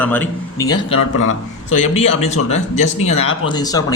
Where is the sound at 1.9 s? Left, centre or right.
Centre.